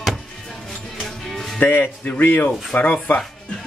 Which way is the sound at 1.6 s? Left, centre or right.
Left.